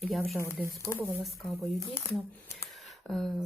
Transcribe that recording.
Я вже один спробувала з кавою. Дійсно,